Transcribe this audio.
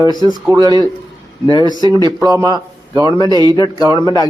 Nursing സ്കൂളുകളിൽ nursing diploma, government aided, government.